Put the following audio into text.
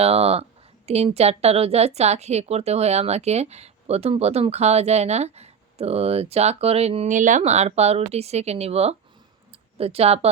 3-4টা রোজা চা খেয়ে করতে হয় আমাকে, প্রথম প্রথম খাওয়া যায় না। তো চা করে নিলাম আর পাউরুটি সেঁকে নিব। তো চা।